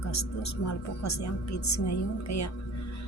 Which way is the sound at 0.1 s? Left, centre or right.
Left.